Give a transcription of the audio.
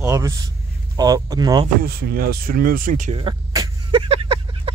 Abi ne yapıyorsun ya? Sürmüyorsun ki.